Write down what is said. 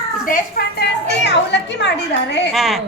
Deshpande aunty ಅವಲಕ್ಕಿ ಮಾಡಿದ್ದಾರೆ.